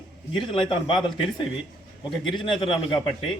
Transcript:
గిరిజనులు అయితే బాధలు తెలిసేవి, ఒక గిరిజనేతరాలు కాబట్టి.